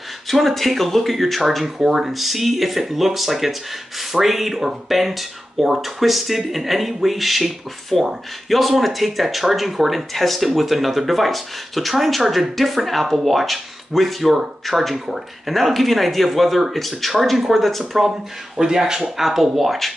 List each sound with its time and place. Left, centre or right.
0.3 s speech: centre
1.8 s speech: centre
18.6 s speech: centre
19.1 s speech: centre